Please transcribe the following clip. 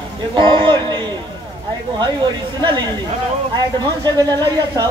एगो हौ ओढ़ली आ एगो हई ओढ़ी, सुनली? आ एडवांस एगो लेलैया।